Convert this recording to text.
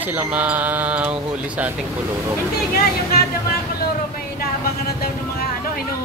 Sila mahuhuli sa ating kolorum. Hindi nga, yung kada mga koloro may inaabangan na daw ng mga ano,.